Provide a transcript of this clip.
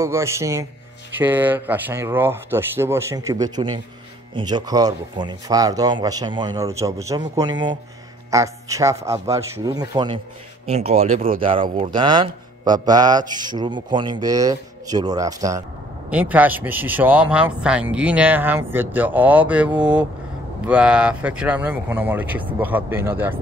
گذاشتیم که قشنگ راه داشته باشیم که بتونیم اینجا کار بکنیم. فردا هم قشنگ ما اینا رو جابجا می‌کنیم و از کف اول شروع می‌کنیم این قالب رو در آوردن و بعد شروع می‌کنیم به جلو رفتن. این پشم شیشه هم سنگینه، هم ضد آبه و فکرم نمی‌کنم حالا کسی بخواد به اینا دست.